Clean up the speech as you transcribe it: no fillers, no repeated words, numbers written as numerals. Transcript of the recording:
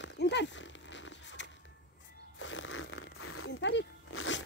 Intare. Intare.